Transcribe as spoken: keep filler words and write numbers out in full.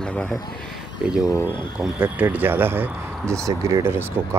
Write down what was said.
लगा है। ये जो कॉम्पैक्टेड ज़्यादा है जिससे ग्रेडर इसको।